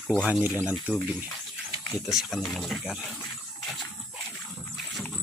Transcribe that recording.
Kuha nila ng tubig dito sa kanilang lugar.